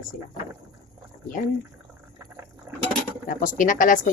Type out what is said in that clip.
Sila. Yan. Tapos pinakalas ko.